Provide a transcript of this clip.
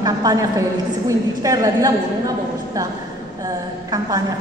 Campania Felix, quindi terra di lavoro una volta Campania.